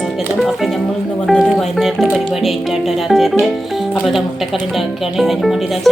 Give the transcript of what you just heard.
സ്വാഗതം. അപ്പോൾ നമ്മളിന്ന് വന്നത് വൈകുന്നേരത്തെ പരിപാടിയായിട്ടാട്ടോ, രാത്രിയത്തെ. അപ്പോൾ അതാ മുട്ടക്കറി ഉണ്ടാക്കുകയാണ്. അതിന് വേണ്ടി ഇതാ.